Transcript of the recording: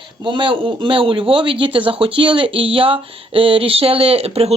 Бо ми у Львові, діти захотіли, і я рішили приготувати.